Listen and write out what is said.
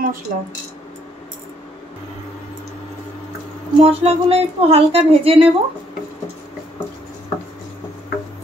মশলাগুলো একটু হালকা ভেজে নেব।